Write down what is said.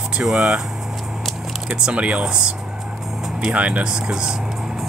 To get somebody else behind us, because